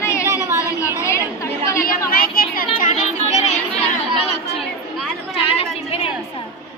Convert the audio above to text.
ఈ అమ్మాయికే సార్ చాలా సివియర్ అయింది సార్. చాలా సివియర్ అయింది సార్.